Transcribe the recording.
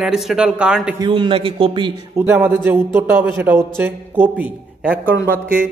Aristotle, Kant, Hume নাকি copy? উত্তরে আমাদের যে উত্তরটা হবে সেটা হচ্ছে কপি। এককরণবাদকে।